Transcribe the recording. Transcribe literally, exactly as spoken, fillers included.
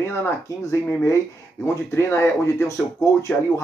Na Kings M M A, onde treina, onde tem o seu coach ali, o